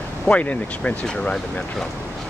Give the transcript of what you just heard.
Quite inexpensive to ride the metro.